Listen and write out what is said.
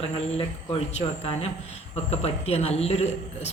പാത്രങ്ങളിലൊക്കെ ഒഴിച്ചു വെക്കാനും ഒക്കെ പറ്റിയ നല്ലൊരു.